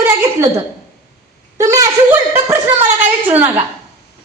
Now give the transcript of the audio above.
उद्या घेतलं तर. तुम्ही अशी उलट प्रश्न मला काय विचारू नका.